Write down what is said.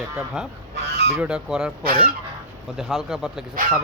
একটা ভাব। ভিডিওটা করার পরে ওদের হালকা পাতলা কিছু খাবার।